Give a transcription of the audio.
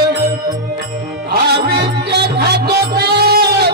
आविद्य खातो.